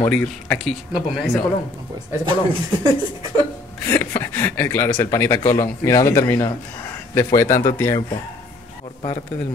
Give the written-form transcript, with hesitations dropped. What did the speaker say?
Morir aquí. No, pues mira ese Colón. No puede ser. Ese Colón. Claro, es el panita Colón. Mira dónde terminó. Después de tanto tiempo. Mejor parte del